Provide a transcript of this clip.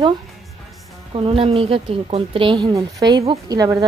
Con una amiga que encontré en el Facebook y la verdad.